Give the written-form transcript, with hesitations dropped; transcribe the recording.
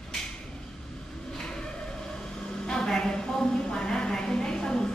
Nó vàng được hôm chứ mà nó vàng trên đấy xong.